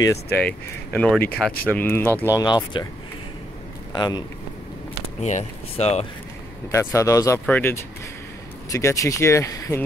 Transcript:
Day and already catch them not long after. Yeah, so that's how those operated to get you here in.